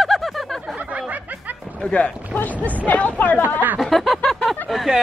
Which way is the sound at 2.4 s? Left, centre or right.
Left.